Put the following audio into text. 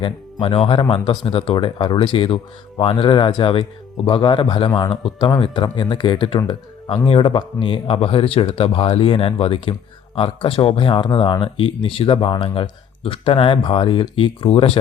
മനോഹര മന്ദസ്മിതത്തോടെ അരുളി ചെയ്തു: വാനരരാജാവെ, ഉപകാരഫലമാണ് ഉത്തമമിത്രം എന്ന് കേട്ടിട്ടുണ്ട്. അങ്ങയുടെ പത്നിയെ അപഹരിച്ചെടുത്ത ബാലിയെ ഞാൻ വധിക്കും. അർക്കശോഭയാർന്നതാണ് ഈ നിശിത ബാണങ്ങൾ. ദുഷ്ടനായ ബാലിയിൽ ഈ ക്രൂര